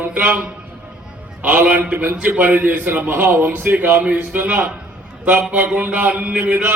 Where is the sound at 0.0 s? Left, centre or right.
Right.